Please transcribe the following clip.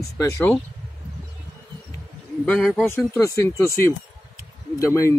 Special. But it was interesting to see the main